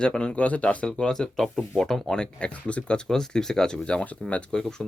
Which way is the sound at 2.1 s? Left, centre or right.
Left.